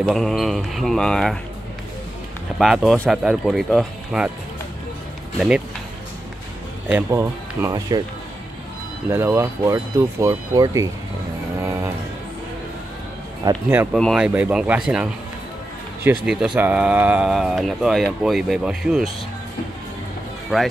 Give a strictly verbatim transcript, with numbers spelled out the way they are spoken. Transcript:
Ibang mga sapatos at ano po rito, mga damit. Ayan po, mga shirt. Dalawa, four, two, four, forty. Ayan. At meron po mga iba-ibang klase ng shoes dito sa ano to. Ayan po, iba-ibang shoes. Price.